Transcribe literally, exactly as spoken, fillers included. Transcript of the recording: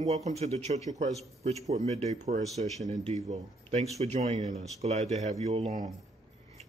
Welcome to the Church of Christ Bridgeport Midday Prayer Session in Devo. Thanks for joining us. Glad to have you along.